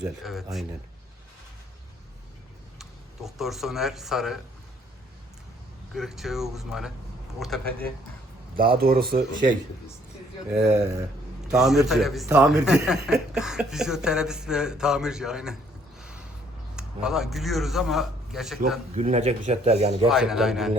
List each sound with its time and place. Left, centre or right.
0.2 s speech: centre
3.2 s speech: centre
5.9 s speech: centre
8.8 s speech: right
10.6 s a man's voice: right
11.5 s speech: centre
16.0 s a sound: centre
16.7 s a man's voice: centre
18.9 s a man's voice: right
20.1 s speech: centre